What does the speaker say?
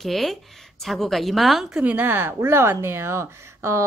이렇게 자구가 이만큼이나 올라왔네요.